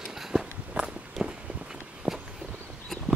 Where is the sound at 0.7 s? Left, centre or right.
Right.